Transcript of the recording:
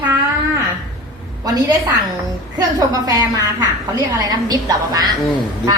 ค่ะ วันนี้ได้สั่งเครื่องชงกาแฟมาค่ะ เขาเรียกอะไรนะ drip เหรอป๊าป๊า อืม drip.